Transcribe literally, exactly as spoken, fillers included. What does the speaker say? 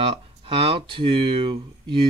How to use.